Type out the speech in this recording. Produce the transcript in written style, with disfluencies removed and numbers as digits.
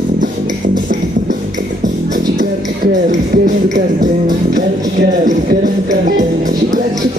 Te quero, te quero, querendo, quero bem. Quero, te quero, querendo, quero bem. Chiclete,